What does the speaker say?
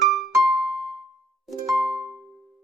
(no speech)